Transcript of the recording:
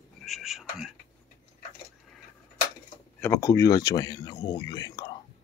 よしよし。はい。やっぱ首が一番いいね。おお、言えへんから。